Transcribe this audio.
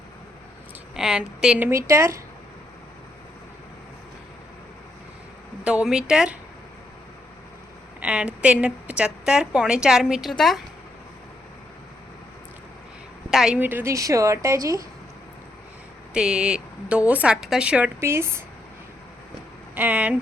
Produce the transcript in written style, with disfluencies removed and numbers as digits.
And 3 metre, 2 metre and 375، 3.75 metre the. 2.5 metre the shirt ہے جی تے 260 دا shirt piece and.